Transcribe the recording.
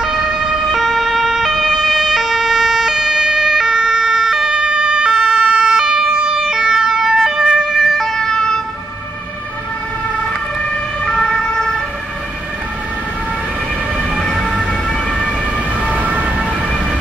(no speech)